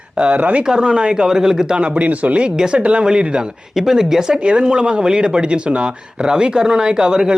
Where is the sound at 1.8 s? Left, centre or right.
Right.